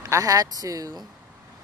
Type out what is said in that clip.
I had to.